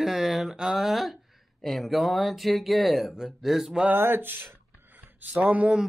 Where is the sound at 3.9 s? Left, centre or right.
Right.